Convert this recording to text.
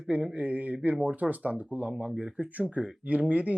Benim bir monitör standı kullanmam gerekiyor. Çünkü 27